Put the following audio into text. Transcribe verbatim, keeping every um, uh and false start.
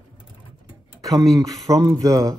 coming from the